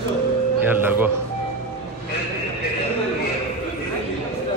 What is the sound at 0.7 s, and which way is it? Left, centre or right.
Speech, centre.